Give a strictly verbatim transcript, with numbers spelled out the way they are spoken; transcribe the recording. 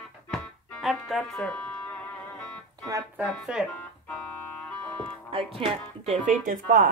That, that's it. That, that's it. I can't defeat this boss.